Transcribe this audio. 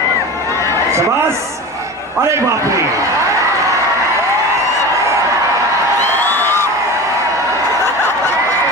शबास. अरे बापरे.